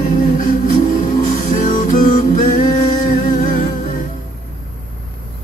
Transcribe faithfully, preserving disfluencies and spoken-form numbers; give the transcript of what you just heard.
Silver bells.